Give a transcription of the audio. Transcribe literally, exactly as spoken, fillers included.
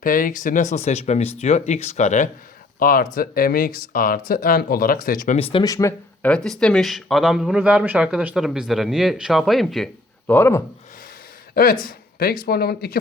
Px'i nasıl seçmemi istiyor? X kare artı mx artı n olarak seçmemi istemiş mi? Evet, istemiş. Adam bunu vermiş arkadaşlarım bizlere. Niye şey yapayım ki? Doğru mu? Evet. Px polinomunun iki.